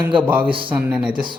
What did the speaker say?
భావిస్తాను నేనైతే.